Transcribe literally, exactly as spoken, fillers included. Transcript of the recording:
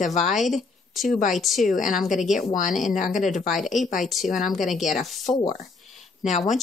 Divide two by two, and I'm gonna get one, and I'm gonna divide eight by two, and I'm gonna get a four. Now, once